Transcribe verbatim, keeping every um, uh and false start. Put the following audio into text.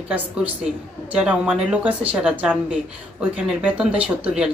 কাজ করছি, যারা ওমানের লোক আছে সেরা জানবে, ওইখানের বেতন দেয় সত্তর রিয়াল।